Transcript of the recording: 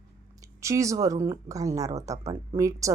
चीज वरून घालणार आहोत आपण. मीठ.